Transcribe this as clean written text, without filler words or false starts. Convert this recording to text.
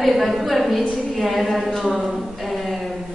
Aveva due amici che erano